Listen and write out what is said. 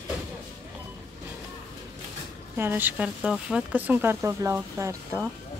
Iarăși cartofi. Văd că sunt cartofi la ofertă.